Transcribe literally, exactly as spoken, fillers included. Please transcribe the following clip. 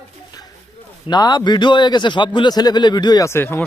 না, ভিডিও হয়ে গেছে, সবগুলো ছেলে ফেলে ভিডিওই আছে, সমস্যা।